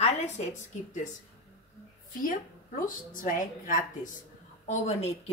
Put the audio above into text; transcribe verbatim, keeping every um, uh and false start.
Alle Sets gibt es vier plus zwei gratis, aber nicht.